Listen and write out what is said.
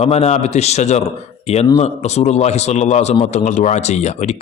വമനാബിത്തി ഷജർ എന്ന് റസൂലുള്ളാഹി സ്വല്ലല്ലാഹു അലൈഹി വസല്ലം തങ്ങൾ ദുആ ചെയ്യുക. ഒരിക്കൽ.